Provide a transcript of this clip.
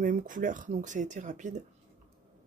Même couleur, donc ça a été rapide.